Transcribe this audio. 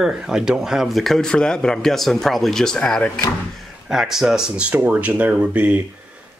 I don't have the code for that, but I'm guessing probably just attic access and storage in there would be